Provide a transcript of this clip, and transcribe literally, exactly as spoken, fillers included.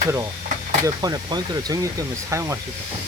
로 휴대폰의 포인트를 적립되면 사용할 수 있다.